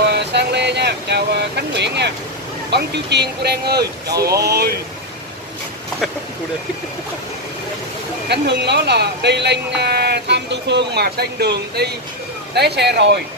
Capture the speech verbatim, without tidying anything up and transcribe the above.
Sang Lê nha, chào Khánh Nguyễn nha. Bánh chú chiên của Đen ơi. Trời ơi. Khánh Hưng nói là đi lên thăm Tư Phương mà trên đường đi té xe rồi.